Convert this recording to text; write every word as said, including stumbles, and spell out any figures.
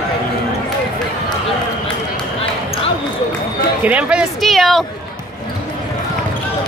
Get in for the steal.